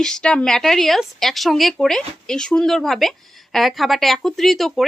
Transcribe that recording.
20টা materials একসঙ্গে করে এই সুন্দরভাবে খাবারটা একত্রিত করে।